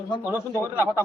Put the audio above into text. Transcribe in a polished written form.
অনেক সুন্দর করে রাখো।